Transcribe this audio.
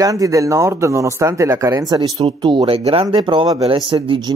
Giganti del Nord, nonostante la carenza di strutture, grande prova per l'SDG.